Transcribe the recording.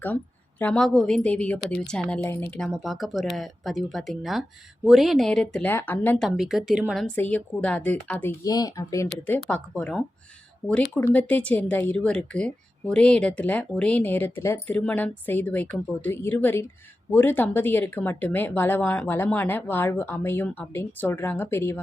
வணக்கம். ரமாகோவின் தெய்வீக பதிவு சேனலில் இன்றைக்கி நம்ம பார்க்க போகிற பதிவு பார்த்திங்கன்னா, ஒரே நேரத்தில் அண்ணன் தம்பிக்கு திருமணம் செய்யக்கூடாது, அது ஏன் அப்படின்றது பார்க்க போகிறோம். ஒரே குடும்பத்தைச் சேர்ந்த இருவருக்கு ஒரே இடத்துல ஒரே நேரத்தில் திருமணம் செய்து வைக்கும்போது இருவரில் ஒரு தம்பதியருக்கு மட்டுமே வளமான வாழ்வு அமையும் அப்படின்னு சொல்கிறாங்க பெரியவங்க.